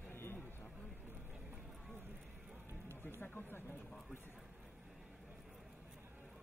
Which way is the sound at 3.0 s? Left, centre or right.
Left.